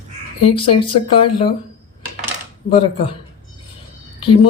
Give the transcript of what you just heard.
एक साईडचं काढलं बरं का, की मग.